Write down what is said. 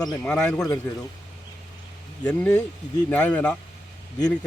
మా నాయన కూడా చనిపోయాడు. ఇవన్నీ ఇది న్యాయమేనా? దీనికి?